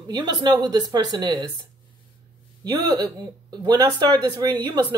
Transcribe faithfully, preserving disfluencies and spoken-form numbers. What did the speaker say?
You must know who this person is. You, when I start this reading, you must know.